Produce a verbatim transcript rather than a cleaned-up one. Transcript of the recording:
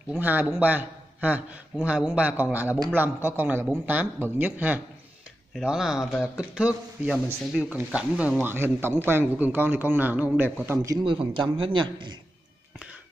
bốn mươi hai, bốn mươi ba ha, bốn mươi hai, bốn mươi ba, còn lại là bốn mươi lăm, có con này là bốn mươi tám, bự nhất ha. Thì đó là về kích thước. Bây giờ mình sẽ view cận cảnh và ngoại hình tổng quan của cường con thì con nào nó cũng đẹp có tầm chín mươi phần trăm hết nha.